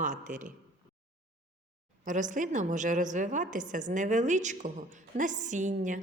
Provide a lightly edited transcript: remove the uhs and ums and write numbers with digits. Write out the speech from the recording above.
Матері. Рослина може розвиватися з невеличкого насіння.